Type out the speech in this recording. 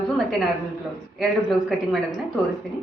ಮತ್ತು normal blouse ಎರಡು blouse cutting ಮಾಡೋದನ್ನ ತೋರಿಸ್ತೀನಿ.